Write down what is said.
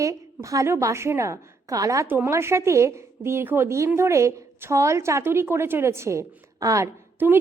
ভালোবাসে না, কারা তোমার সাথে দীর্ঘদিন ধরে ছল চাতুরি করে চলেছে। আর তুমি।